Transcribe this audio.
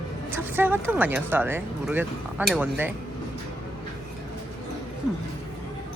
찹쌀 같은 거 아니었어, 안에? 모르겠다. 안에 뭔데?